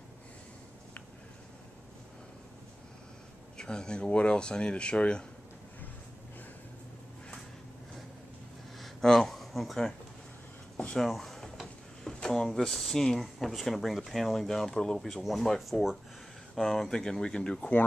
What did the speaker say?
I'm trying to think of what else I need to show you. Oh, okay. So along this seam, we're just going to bring the paneling down and put a little piece of 1x4. I'm thinking we can do corner.